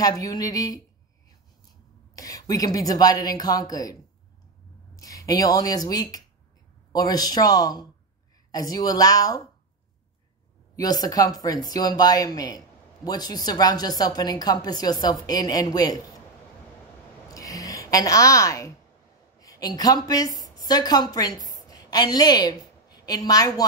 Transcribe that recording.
Have unity, we can be divided and conquered. And you're only as weak or as strong as you allow your circumference, your environment, what you surround yourself and encompass yourself in and with. And I encompass, circumference, and live in my one.